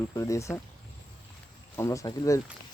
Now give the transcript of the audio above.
করে দিয়েছে। আমরা শাকিল ভাই।